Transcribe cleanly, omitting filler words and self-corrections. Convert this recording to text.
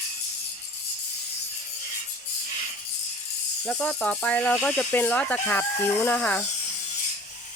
แล้วก็ต่อไปเราก็จะเป็นล้อตะขาบจิ๋วนะคะ